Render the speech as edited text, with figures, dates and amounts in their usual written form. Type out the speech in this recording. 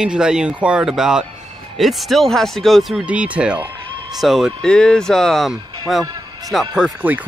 That you inquired about, it still has to go through detail. So it is, well, it's not perfectly clean.